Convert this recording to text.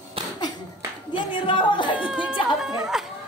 Dia niru awak lagi capek.